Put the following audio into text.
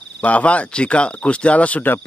Bahwa jika Gusti Allah sudah